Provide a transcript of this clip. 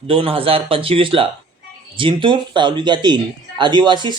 2025ला जिंतूर तालुक्यातील आदिवासी.